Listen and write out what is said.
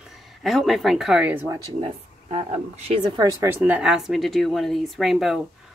I hope my friend Kari is watching this. She's the first person that asked me to do one of these rainbow